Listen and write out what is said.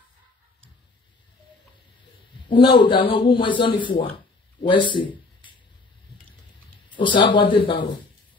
Una oda mwẹ wu mu ẹzọ ni fua, wẹ sẹ. Osanobua deba wẹ.